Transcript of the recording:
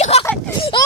God!